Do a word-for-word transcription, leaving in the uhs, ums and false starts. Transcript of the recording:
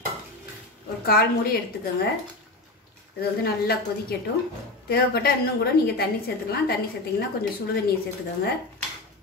ஒரு கால் மூடி எடுத்துக்கோங்க. இது வந்து நல்லா கொதிக்கட்டும். தேவைப்பட்டால் இன்னும் கூட நீங்கள் தண்ணி சேர்த்துக்கலாம். தண்ணி சேர்த்திங்கன்னா கொஞ்சம் சுடு தண்ணியை சேர்த்துக்கோங்க.